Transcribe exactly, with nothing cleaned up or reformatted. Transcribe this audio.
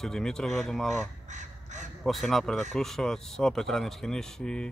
U Dimitrovgradu malo, posle Napredak Kruševac, opet Radnički Niš i